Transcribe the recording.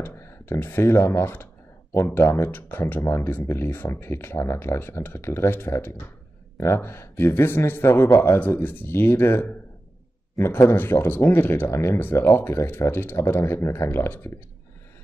Den Fehler macht und damit könnte man diesen Belief von p kleiner gleich ein Drittel rechtfertigen. Ja, wir wissen nichts darüber, also ist jede, man könnte natürlich auch das Umgedrehte annehmen, das wäre auch gerechtfertigt, aber dann hätten wir kein Gleichgewicht.